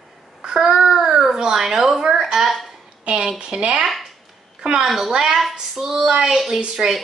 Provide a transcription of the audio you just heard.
Curve line over, up, and connect. Come on the left, slightly straight.